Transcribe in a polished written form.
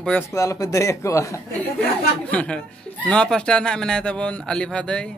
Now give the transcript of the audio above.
ᱵᱚᱭᱚᱥ ᱠᱚᱫᱚ ᱟᱞᱚᱯᱮ ᱫᱟᱹᱭ ᱟᱠᱚᱣᱟ᱾ ᱱᱚᱣᱟ ᱯᱟᱥᱴᱟ ᱱᱟᱦᱟᱜ ᱢᱮᱱᱟᱭ ᱛᱟᱵᱚᱱ ᱟᱞᱤᱵᱷᱟ ᱫᱟᱹᱭ᱾